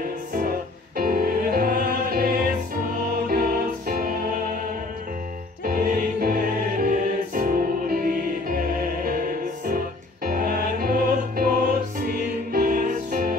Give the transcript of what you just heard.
Du härlighetsdagas stjärn, dig glädje sol vi hälsa, här uppåt sinnes.